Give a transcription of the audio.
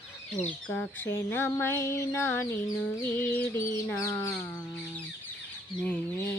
ఒక క్షణమైనా నిన్ను వీడినా. నే.